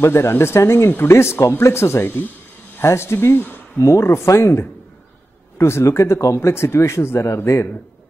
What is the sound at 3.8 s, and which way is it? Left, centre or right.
Speech, left.